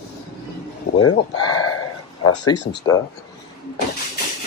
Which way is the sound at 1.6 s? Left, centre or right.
Left.